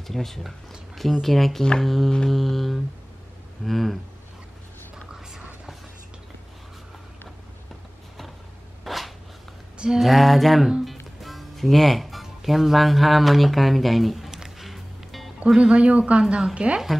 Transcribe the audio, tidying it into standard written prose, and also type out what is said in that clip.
キンキラキーン。うん。じゃじゃん。すげえ。鍵盤ハーモニカみたいに。これが羊羹だわけ？